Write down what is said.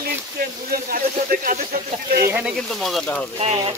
এইখানে কিন্তু মজাটা হবে।